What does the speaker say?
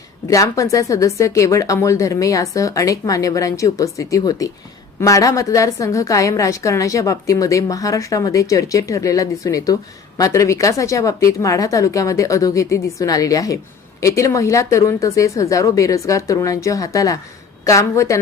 ग्रामपंचायत सदस्य केवळ अमोल धर्मे यासह अनेक मान्यवरांची उपस्थिती होती. माढा मतदारसंघ कायम राजकारणाच्या बाबतीमध्ये महाराष्ट्रामध्ये चर्चेत ठरलेला दिसून येतो. मात्र विकासाच्या बाबतीत माढा तालुक्यामध्ये अधोगती दिसून आलेली आहे. येथील महिला, तरुण तसेच हजारो बेरोजगार तरुणांच्या हाताला काम व त्यांना